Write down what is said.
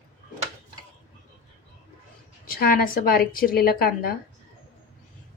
छान असं बारीक चिरलेला कांदा.